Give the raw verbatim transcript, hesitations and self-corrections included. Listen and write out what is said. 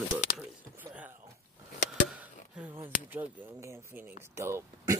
Go to prison for how? Everyone's a drug dealing Camp Phoenix dope.